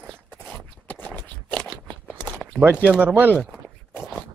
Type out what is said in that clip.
Бате нормально?